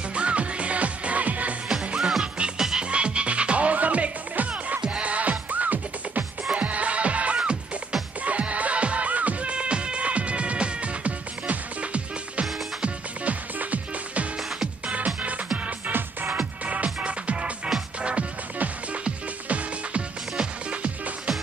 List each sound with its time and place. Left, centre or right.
0.1 s music: right
2.0 s music: centre
2.3 s music: right
15.9 s music: right
16.3 s music: right